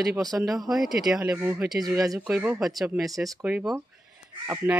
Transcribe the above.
যদি পচন্দ হয়, তেতিয়াহ'লে মোৰ সৈতে যোগাযোগ কৰিব, হোৱাটছএপ মেছেজ কৰিব। আপোনাৰ।